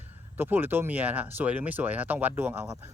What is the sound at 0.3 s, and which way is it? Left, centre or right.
Speech, centre.